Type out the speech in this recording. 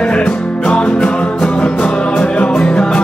No, no, no, no.